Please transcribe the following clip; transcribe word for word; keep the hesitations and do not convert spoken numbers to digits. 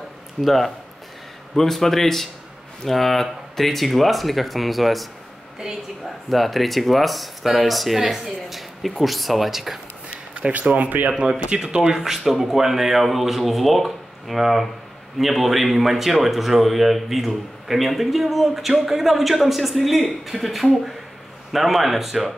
Да. Будем смотреть э, «Третий глаз», или как там называется? Третий глаз. Да, «Третий глаз», вторая серия. Вторая серия. И кушать салатик. Так что вам приятного аппетита. Только что буквально я выложил влог. Не было времени монтировать, уже я видел комменты, где влог, чё, когда вы чё там все слегли? Тьфу-тьфу-тьфу. Нормально все.